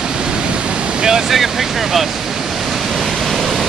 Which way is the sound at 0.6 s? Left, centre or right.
Centre.